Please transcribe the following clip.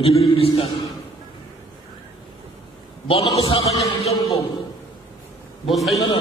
Revenue minister. Bono bwsa bai hamjago bo. Bo saimano.